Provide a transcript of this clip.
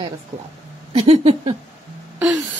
Расклад.